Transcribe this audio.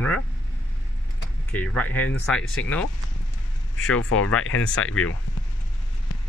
Okay, right hand side signal, show for right hand side view.